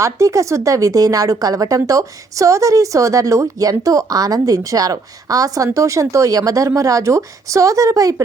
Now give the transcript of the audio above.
కార్తీక శుద్ధ విధేనాడు కలవటంతో సోదరి సోదరులు ఎంతో ఆనందించారు. ఆ సంతోషంతో యమధర్మరాజు సోదరుపై